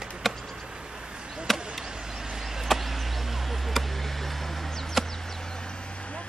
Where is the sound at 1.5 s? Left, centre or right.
Centre.